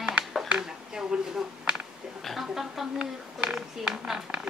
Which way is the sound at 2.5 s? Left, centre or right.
Centre.